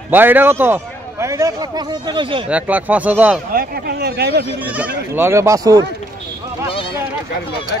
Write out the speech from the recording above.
ভাই এটা কত? 1,05,000। লগে বাছুর।